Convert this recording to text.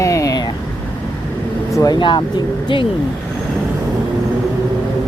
สวยงามจริงๆ